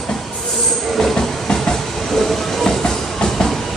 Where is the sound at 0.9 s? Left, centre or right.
Centre.